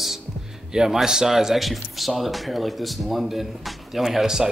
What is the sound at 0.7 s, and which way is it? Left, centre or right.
A man's voice, centre.